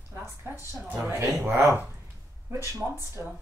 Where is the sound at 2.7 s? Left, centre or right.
Right.